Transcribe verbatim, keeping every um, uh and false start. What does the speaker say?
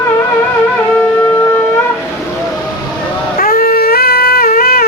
(no speech)